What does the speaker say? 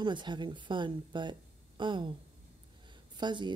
Mama's having fun, but oh, Fuzzy.